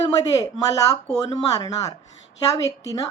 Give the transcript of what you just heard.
मध्ये मला कोण मारणार ह्या व्यक्तीनं.